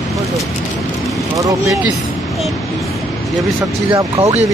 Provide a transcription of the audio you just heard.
और वो पेटिस, ये भी सब चीज़ें आप खाओगे?